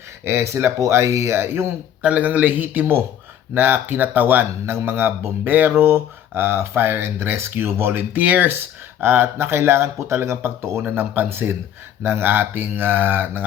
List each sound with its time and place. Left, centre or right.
0.3 s speech: right
2.0 s speech: right
4.6 s speech: right
8.2 s speech: right
9.0 s speech: right
10.9 s speech: right